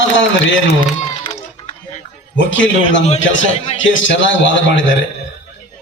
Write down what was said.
ಅಂದ್ರೆ ಏನು? ವಕೀಲರು ನಮ್ಮ ಕೆಲಸ ಕೇಸ್ ಚೆನ್ನಾಗಿ ವಾದ ಮಾಡಿದ್ದಾರೆ.